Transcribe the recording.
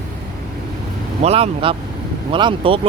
หมอลำครับหมอลำตก